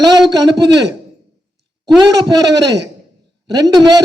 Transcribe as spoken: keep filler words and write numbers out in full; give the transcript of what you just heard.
விழாவுக்கு அனுப்புது. கூட போறவரு ரெண்டு பேர்.